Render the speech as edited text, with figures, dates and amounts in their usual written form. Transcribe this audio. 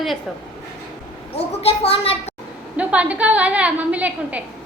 చేస్తావు. ఊకుకే ఫోన్ పట్టుకో. నువ్వు పండుకోవు కదరా మమ్మీ లేకుంటే.